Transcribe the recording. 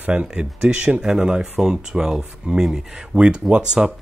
Fan Edition and an iPhone 12 mini with WhatsApp.